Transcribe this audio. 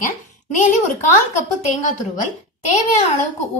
Nearly ஒரு 1/4 cup தேங்காய் துருவல், தேவையான அளவுக்கு.